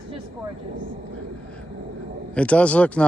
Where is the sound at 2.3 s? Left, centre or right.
Centre.